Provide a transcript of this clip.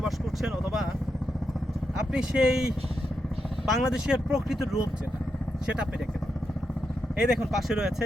বাস করছেন, অথবা আপনি সেই বাংলাদেশের প্রকৃত রূপ যেটা, সেটা আপনি দেখতে পাবেন। এই দেখুন পাশে রয়েছে।